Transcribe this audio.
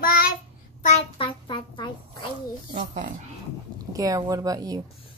5, 5, 5, 5, 5, 5. Okay. Gary, what about you?